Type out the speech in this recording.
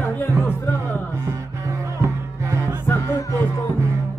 Bien lustradas, zacucos con